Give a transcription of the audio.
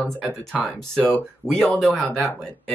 at the time. So we all know how that went.